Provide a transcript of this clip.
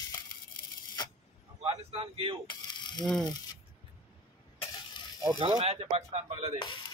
अफगानिस्तान गए हो। आउट हुआ? मैच है पाकिस्तान बांग्लादेश।